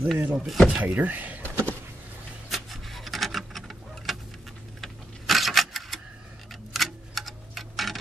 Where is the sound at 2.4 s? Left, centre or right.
Centre.